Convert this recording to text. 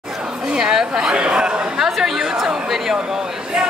Yeah, how's your YouTube video going?